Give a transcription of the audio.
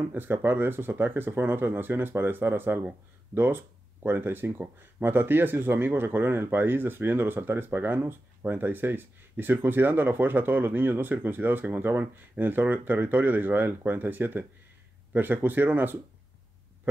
Escapar de estos ataques, se fueron a otras naciones para estar a salvo. 2:45. Matatías y sus amigos recorrieron el país, destruyendo los altares paganos. 46. Y circuncidando a la fuerza a todos los niños no circuncidados que encontraban en el territorio de Israel. 47. Persecutaron a